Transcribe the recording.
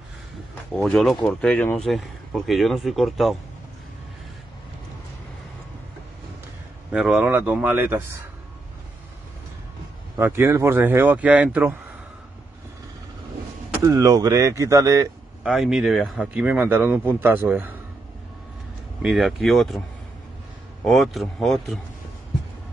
O yo lo corté, yo no sé, porque yo no estoy cortado. Me robaron las dos maletas. Aquí en el forcejeo, aquí adentro, logré quitarle. Ay, mire, vea, aquí me mandaron un puntazo, vea. Mire, aquí otro. Otro, otro.